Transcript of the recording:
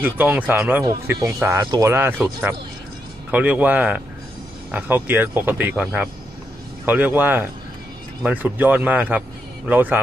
คือกล้อง 360 องศาตัวล่าสุดครับ เขาเรียกว่า เข้าเกียร์ปกติก่อนครับ เขาเรียกว่า มันสุดยอดมากครับ เราสา